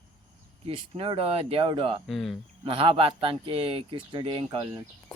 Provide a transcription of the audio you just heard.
కృష్ణుడు దేవుడు. మహాభారతానికి కృష్ణుడు ఏం కావాలంటే?